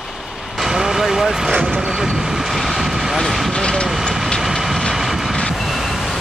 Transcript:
No, da igual. Vale.